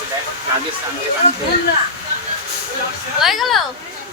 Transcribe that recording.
হয়ে গেল।